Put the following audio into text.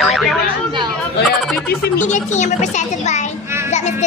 Kaya PTC Media team represented by the Mr.